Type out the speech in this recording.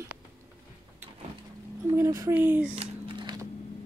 I'm gonna freeze.